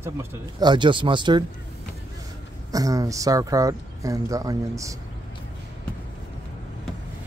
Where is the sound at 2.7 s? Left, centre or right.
Centre.